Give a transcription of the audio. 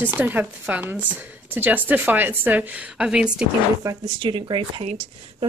Just don't have the funds to justify it, so I've been sticking with like the student grade paint. But